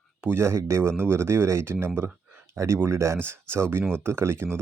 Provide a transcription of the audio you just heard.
പൂജ ഹെഗ്ഡെ വന്ന് വെറുതെ ഒരു ഐറ്റം നമ്പർ അടിപൊളി ഡാൻസ് സൗബിനുമൊത്ത് കളിക്കുന്നത്.